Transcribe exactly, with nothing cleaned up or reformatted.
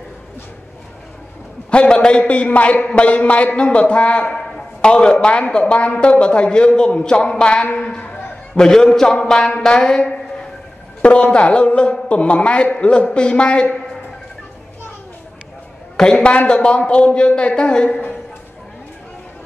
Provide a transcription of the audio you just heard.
ហើយបើដីពីរម៉ែត្របីម៉ែត្រហ្នឹង បើថាឲ្យវាបានក៏បានទៅ បើថាយើងវាមិនចង់បាន បើយើងចង់បានដែរ ព្រមតែឥឡូវលើសមួយម៉ែត្រ លើសពីរម៉ែត្រ ក្រែងបានទៅបងប្អូនយើងដែរទៅ។